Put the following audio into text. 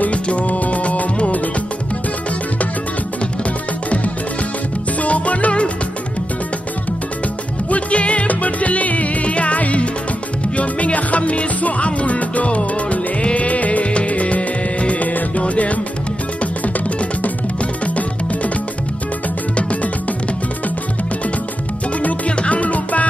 Moytoo moo gën. Soo mënul bul jéem a tële yaay, yow mi nga xam ni soo amul doole doo dem. Bëgguñu kenn am lu baax.